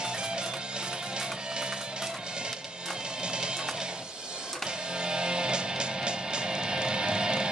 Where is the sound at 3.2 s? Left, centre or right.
Right.